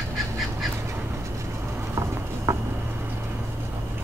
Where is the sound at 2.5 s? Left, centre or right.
Right.